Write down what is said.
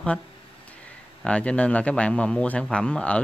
Hết. Cho nên là các bạn mà mua sản phẩm ở.